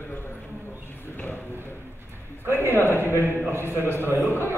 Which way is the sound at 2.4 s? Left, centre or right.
Right.